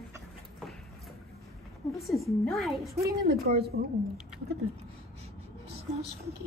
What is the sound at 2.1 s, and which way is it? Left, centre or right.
Speech, centre.